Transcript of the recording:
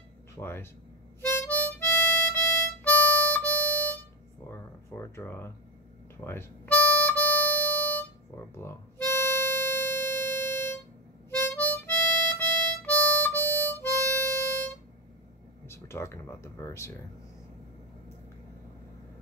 Twice. Four, four draw, twice, four blow. So we're talking about the verse here.